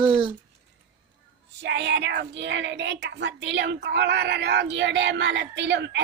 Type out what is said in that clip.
ക്ഷയരോഗികളുടെ കഫത്തിലും cholera രോഗിയുടെ മലത്തിലും.